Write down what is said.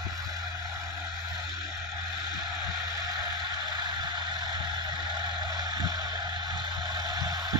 (no speech)